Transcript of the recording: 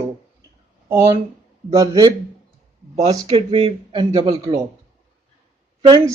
On the rib, basketweave and double cloth. Friends,